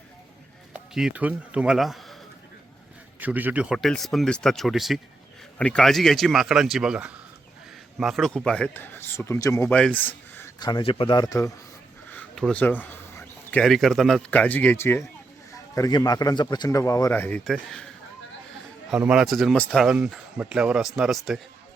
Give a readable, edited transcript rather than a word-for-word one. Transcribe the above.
की इथून तुम्हाला छोटी छोटी हॉटेल्स पण दिसतात छोटीशी. आणि काळजी घ्यायची माकडांची. बघा, माकडं खूप आहेत. सो तुमचे मोबाईल्स, खाण्याचे पदार्थ थोडंसं कॅरी करताना काळजी घ्यायची आहे, कारण की माकडांचा प्रचंड वावर आहे इथे. हनुमानाचं जन्मस्थान म्हटल्यावर असणारच ते.